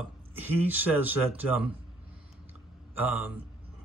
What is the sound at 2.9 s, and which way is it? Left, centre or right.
Speech, centre.